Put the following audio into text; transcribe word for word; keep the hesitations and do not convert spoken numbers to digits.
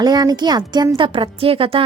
ఆలయానికి అత్యంత ప్రత్యేకత.